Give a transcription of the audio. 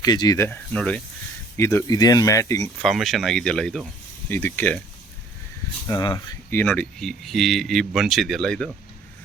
KG ಇದೆ ನೋಡಿ. ಇದೇನು ಮ್ಯಾಟಿಂಗ್ ಫಾರ್ಮೇಷನ್ ಆಗಿದೆಯಲ್ಲ ಇದು, ಇದಕ್ಕೆ ಈ ನೋಡಿ, ಈ ಬಂಚ್ ಇದೆಯಲ್ಲ ಇದು.